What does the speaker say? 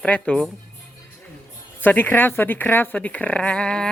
แตรตู สวัสดีครับ สวัสดีครับ สวัสดีครั